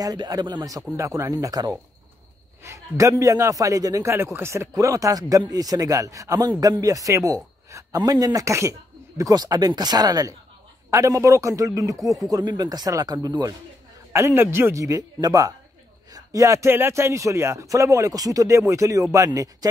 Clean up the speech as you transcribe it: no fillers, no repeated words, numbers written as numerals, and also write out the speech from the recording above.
Le be Adama la mansakundaa kono aniŋ nakaroo. Gambia, ŋa a fo ali ye jaŋ ne, n ko ali ye ko ka kuraŋo taa Senegal, a maŋ Gambia feeboo. A maŋ ɲaŋ na ka ke, because a be n kasaara la le. Adama Barrow ka ntolu dundi kuu wo kuu kono miŋ be n kasaara la, a ka n dundi wo le to. Ali n na jiyo jiibee, n na baa. I ye a teelaa Chinese olu yaa, fo labaŋo le ko suuto deemoo itelu ye wo baŋ ne.